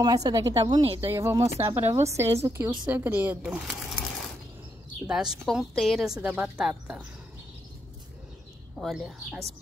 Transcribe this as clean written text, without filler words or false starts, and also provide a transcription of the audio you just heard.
Como essa daqui tá bonita. E eu vou mostrar pra vocês o que é o segredo das ponteiras da batata. Olha, as